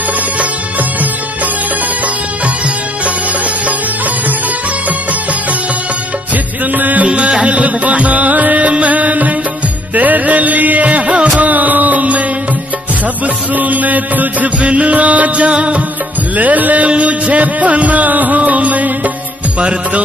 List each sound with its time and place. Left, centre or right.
6.3 s music: right
7.1 s music: right
13.6 s mantra: right
14.6 s music: right
16.3 s music: right